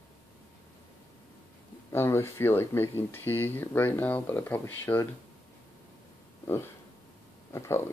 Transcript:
I don't really feel like making tea right now, but I probably should. Ugh. I probably